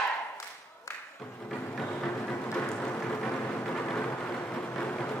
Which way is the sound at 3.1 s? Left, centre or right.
Centre.